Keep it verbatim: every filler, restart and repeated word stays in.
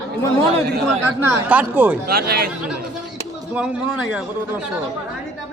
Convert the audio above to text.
তোমার মনে হয় তোমার কাট নাই? কাট কই? তোমার মনে নাই কত কত?